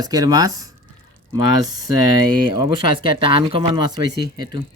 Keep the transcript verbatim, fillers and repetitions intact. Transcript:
আজকের মাছ মাছ অবশ্য আজকে একটা আনকমন মাছ পাইছি একটু।